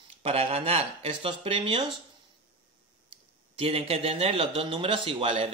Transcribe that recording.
Para ganar estos premios tienen que tener los dos números iguales.